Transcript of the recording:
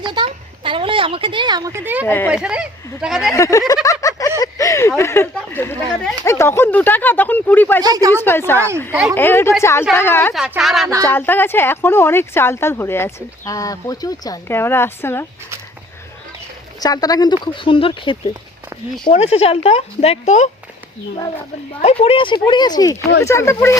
যেতাম, তারা বলে আমাকে দে, আমাকে দে। পয়সা দে, 2 টাকা দে। আমরা বলতাম যে 2 টাকা দে। এই তখন 2 টাকা, তখন 20 পয়সা, 30 পয়সা। এই একটু চালতা গাছ, চালতা গাছে এখনো অনেক চালতা ধরে আছে। হ্যাঁ, প্রচুর চাল। ক্যামেরা আসছে না। চালতাটা কিন্তু খুব সুন্দর খেতে। পড়েছে চালতা, দেখ তো। ওই পড়ে আছে, পড়ে আছে, চালতা পড়ে।